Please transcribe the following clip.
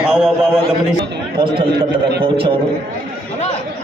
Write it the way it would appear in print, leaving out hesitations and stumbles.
ಹಾವಭಾವ ಗಮನಿಸಿ ಪೋಸ್ಟಲ್ ತಂಡದ ಕೋಚ್ ಅವರು.